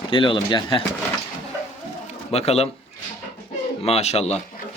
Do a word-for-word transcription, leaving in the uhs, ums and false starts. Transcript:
Gel oğlum gel. Heh. Bakalım. Maşallah.